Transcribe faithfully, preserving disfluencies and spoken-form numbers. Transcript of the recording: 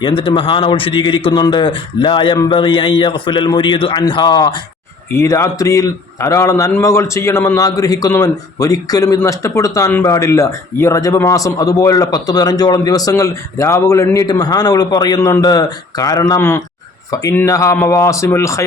എന്നിട്ട് മഹാനവൾ വിശദീകരിക്കുന്നുണ്ട്, ലാ യംബഗി അൻ യഗ്ഫുലൽ മുരീദു അൻഹാ. ഈ രാത്രിയിൽ ധാരാളം നന്മകൾ ചെയ്യണമെന്ന് ആഗ്രഹിക്കുന്നവൻ ഒരിക്കലും ഇത് നഷ്ടപ്പെടുത്താൻ പാടില്ല. ഈ റജബ് മാസം അതുപോലുള്ള പത്ത് പതിനഞ്ചോളം ദിവസങ്ങൾ രാവുകൾ എണ്ണിയിട്ട് മഹാനവൾ പറയുന്നുണ്ട്. കാരണം ഫഇന്നഹാ മവാസിമുൽ.